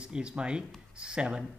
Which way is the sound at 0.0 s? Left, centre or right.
Centre.